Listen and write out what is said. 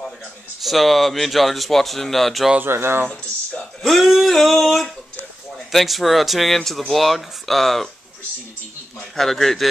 So me and John are just watching Jaws right now. Thanks for tuning in to the vlog. Had a great day.